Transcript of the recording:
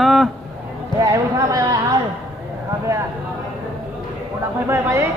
Ê, em sao bay bay hơi. Ôi, đang phải bay bay.